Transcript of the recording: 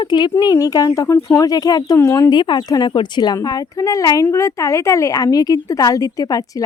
Clip নিইনি, কারণ তখন ফোন রেখে একদম মন দিয়ে প্রার্থনা করছিলাম। প্রার্থনার লাইনগুলো তালে তালে আমিও কিন্তু তাল দিতে পারছিলাম।